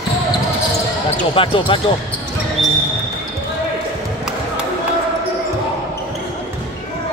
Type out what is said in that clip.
Back door, back door, back door.